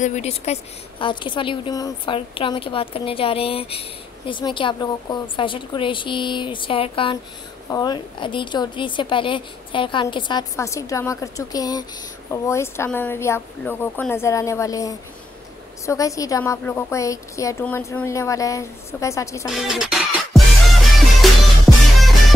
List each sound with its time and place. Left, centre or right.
0.0 s a woman's voice: left
19.5 s music: centre